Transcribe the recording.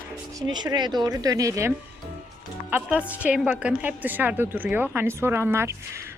Şimdi şuraya doğru dönelim. Atlas çiçeğim bakın hep dışarıda duruyor. Hani soranlar.